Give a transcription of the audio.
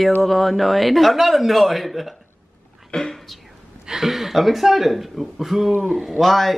A little annoyed. I'm not annoyed. I'm excited. Who, why?